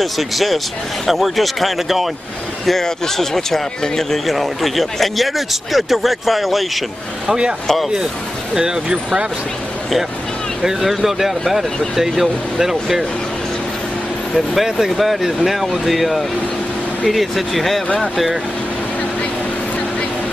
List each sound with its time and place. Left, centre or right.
0.0 s speech: centre
2.8 s speech: centre
7.2 s speech: right
7.6 s speech: centre
8.5 s speech: centre
10.6 s speech: centre
14.3 s speech: centre